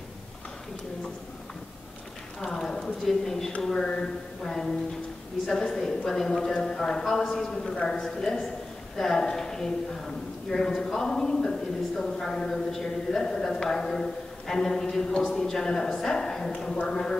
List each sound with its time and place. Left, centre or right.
2.5 s a man's voice: centre